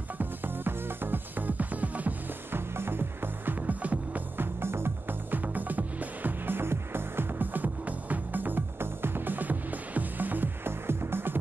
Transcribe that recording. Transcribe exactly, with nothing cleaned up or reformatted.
(no speech)